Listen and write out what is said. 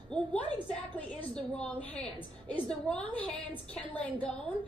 Well, what exactly is the wrong hands? Is the wrong hands Ken Langone?